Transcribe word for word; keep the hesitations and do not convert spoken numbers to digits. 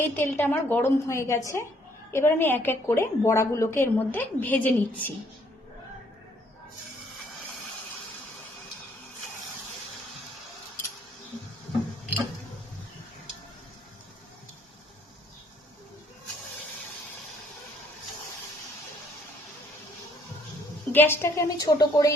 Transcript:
এই তেলটা আমার গরম হয়ে গেছে। এবার আমি এক এক করে বড়াগুলোকে এর মধ্যে ভেজে নিচ্ছি। গ্যাসটাকে আমি ছোট করে।